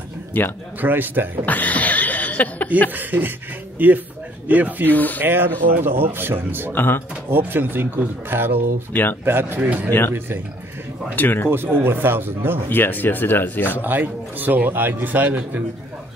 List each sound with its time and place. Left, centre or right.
0.3 s speech: left
0.7 s a man's voice: right
1.4 s chuckle: left
2.9 s a man's voice: right
4.9 s speech: left
5.2 s speech: right
6.7 s speech: left
7.2 s speech: right
9.8 s speech: left
11.1 s speech: left
11.5 s speech: right
12.6 s speech: left
13.7 s a man's voice: right